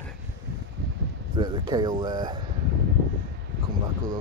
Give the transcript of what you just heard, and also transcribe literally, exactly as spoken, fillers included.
The, the kale there. Come back with.